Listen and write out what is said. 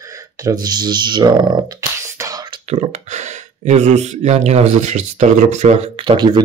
Teraz rzadki Star Drop. Jezus, ja nienawidzę otwierać Star Dropów, jak taki.